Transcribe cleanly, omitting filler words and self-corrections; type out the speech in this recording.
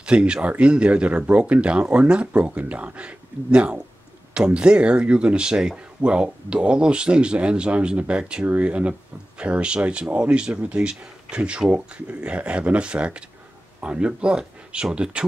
things are in there that are broken down or not broken down. Now, from there, you're going to say, well, all those things, the enzymes and the bacteria and the parasites and all these different things have an effect on your blood. So the two